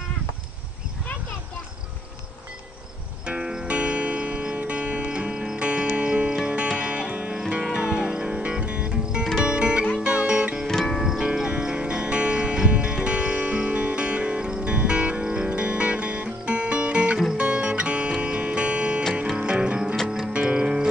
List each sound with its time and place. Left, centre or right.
3.3 s music: right
10.9 s music: centre
11.1 s music: centre